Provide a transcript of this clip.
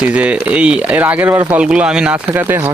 যে এই এর আগের বার ফলগুলো আমি না থাকাতে।